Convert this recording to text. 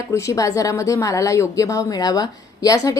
कृषी बाजारामध्ये मालाला योग्य भाव मिळावा यासाठी.